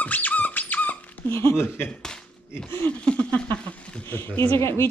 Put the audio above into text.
Look at These are gonna, we